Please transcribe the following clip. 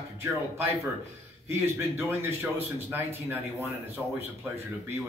Gerald Pfeiffer. He has been doing this show since 1991, and it's always a pleasure to be with